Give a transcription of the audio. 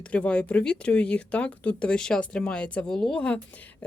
Відкриваю, провітрюю їх, так, тут весь час тримається волога.